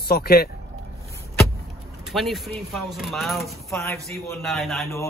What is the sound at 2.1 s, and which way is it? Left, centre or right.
A man's voice, centre.